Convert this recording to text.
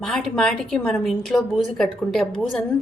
మాటి మాటికి మనం ఇంట్లో బూజు కట్టుకుంటే ఆ బూజు అంతా.